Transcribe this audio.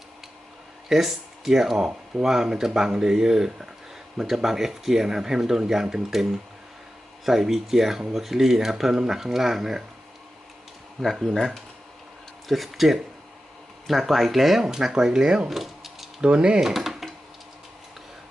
S เกียร์ออกเพราะว่ามันจะบัง layer มันจะบัง F เกียร์นะครับ ให้มันโดนยางเต็มๆ ใส่ V เกียร์ของ Valkyrie นะครับ เพิ่มน้ำหนักข้างล่างนะหนักอยู่นะ 77 หนักกว่าอีกแล้ว หนักกว่าอีกแล้ว โดนแน่